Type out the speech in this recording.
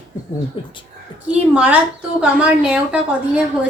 কি মারাত্মক আমার ন্যাওটা কদিনে হয়েছে।